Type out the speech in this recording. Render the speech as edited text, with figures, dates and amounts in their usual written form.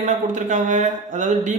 என்ன கொடுத்துருக்காங்க? அதாவது டி.